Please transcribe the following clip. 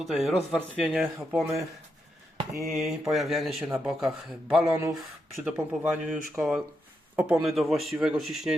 Tutaj rozwarstwienie opony i pojawianie się na bokach balonów przy dopompowaniu już koła opony do właściwego ciśnienia.